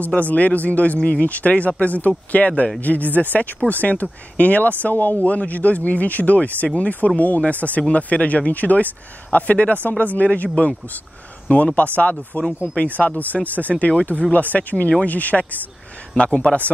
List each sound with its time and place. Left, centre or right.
0.2 s speech: left
16.2 s a man's voice: centre